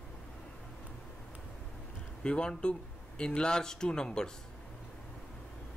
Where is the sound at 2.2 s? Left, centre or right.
Centre.